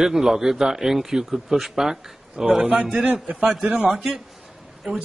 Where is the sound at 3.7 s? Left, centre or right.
Right.